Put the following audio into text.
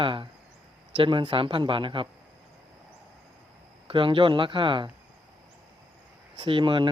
73,000 บาทนะครับ เครื่องยนต์ราคา